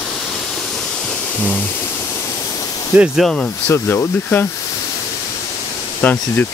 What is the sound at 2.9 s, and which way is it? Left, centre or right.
Speech, right.